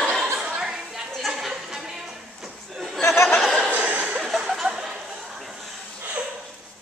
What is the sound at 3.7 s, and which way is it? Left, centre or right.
Chuckle, right.